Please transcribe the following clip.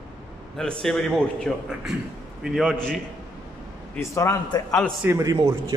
Nel semirimorchio. Quindi oggi ristorante al semirimorchio.